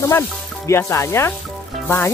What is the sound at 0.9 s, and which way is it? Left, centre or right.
Speech, left.